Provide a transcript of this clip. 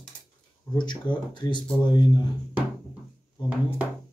Ручка 3,5 тӀом ю.